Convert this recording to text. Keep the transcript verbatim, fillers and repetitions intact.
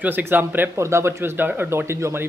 Virtuous exam prep और the virtuous dot in जो हमारी।